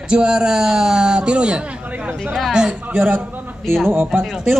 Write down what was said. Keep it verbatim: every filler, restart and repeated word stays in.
Juara tilunya. Eh, juara tilu, opat, tilu.